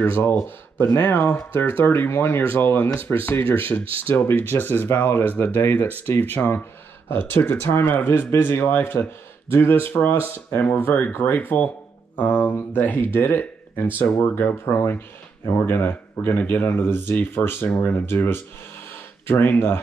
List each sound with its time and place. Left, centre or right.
0.0 s speech: left